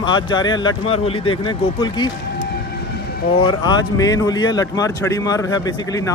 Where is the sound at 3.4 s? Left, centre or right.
Centre.